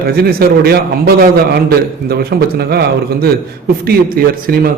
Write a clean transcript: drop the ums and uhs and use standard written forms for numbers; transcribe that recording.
ரஜினி சாருடைய 50வது ஆண்டு இந்த வருஷம் பார்த்தீங்கன்னாக்கா அவருக்கு வந்து 50th year cinema.